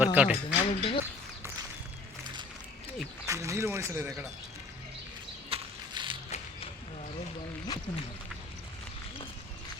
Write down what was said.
Work out. జనాలు ఉంటేనే. ఇది నీళ్ళు మోసలేరు ఎక్కడ. రోడ్ బాగుంది.